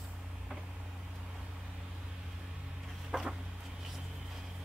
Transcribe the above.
(no speech)